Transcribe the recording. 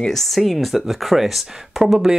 It seems that the Kris probably